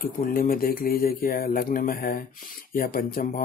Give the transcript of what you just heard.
की कुंडली में देख लीजिए कि लग्न में है या पंचम भाव।